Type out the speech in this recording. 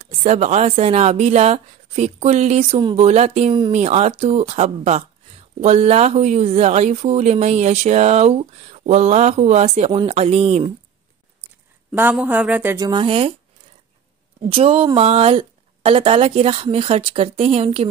सबआ सनाबिला फ़ी कुल्ली सुम्बुलतिन मिअतु हब्बा वल्लाहु युज़ाइफ़ु लिमन यशाउ वल्लाहु वासिउन अलीम। बामुहावरा तर्जुमा है, जो माल अल्लाह ताला की राह में ख़र्च करते हैं उनकी।